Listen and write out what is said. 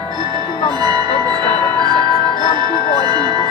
Keep looking, Mum. Bob is started at 6 o'clock. Mum, keep watching.